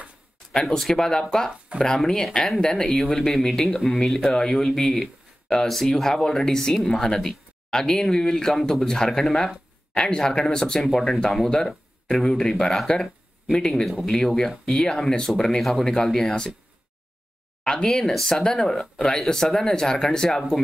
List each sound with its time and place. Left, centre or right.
0.5 s speech: centre
10.8 s speech: centre
17.8 s speech: centre